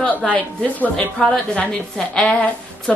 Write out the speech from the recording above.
Felt like this was a product that I needed to add to